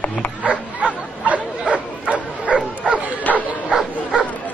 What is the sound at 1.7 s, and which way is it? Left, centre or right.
Bow-wow, right.